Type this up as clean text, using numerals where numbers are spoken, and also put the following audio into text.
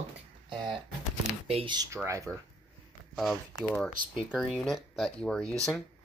Look at the bass driver of your speaker unit that you are using.